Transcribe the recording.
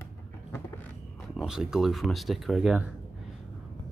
Mostly glue from a sticker again.